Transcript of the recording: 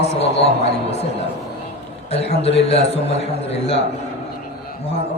সাল্লাল্লাহু আলাইহি ওয়াসাল্লাম। আলহামদুলিল্লাহ সুম্মা আলহামদুলিল্লাহ। মহান।